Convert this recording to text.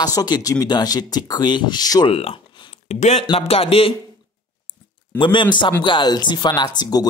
Fason ke Jimmy Danger te kreye show l lan. Ebyen, n ap gade, mwen menm sa m pral di fanatik Gogo.